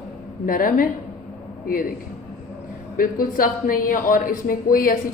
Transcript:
नरम है, ये देखिए बिल्कुल सख्त नहीं है और इसमें कोई ऐसी।